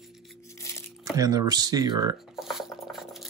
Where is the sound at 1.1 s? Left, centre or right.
Centre.